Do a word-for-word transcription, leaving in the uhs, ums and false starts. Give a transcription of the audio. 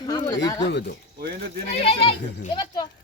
এই করবে তো। এবার।